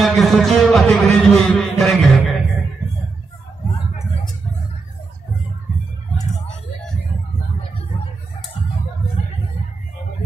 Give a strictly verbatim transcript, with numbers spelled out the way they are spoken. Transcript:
के सचिव अतीक रिजवी करेंगे।